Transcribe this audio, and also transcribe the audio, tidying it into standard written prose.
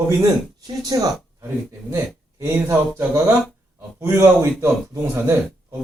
법인은 실체가 다르기 때문에 개인 사업자가 보유하고 있던 부동산을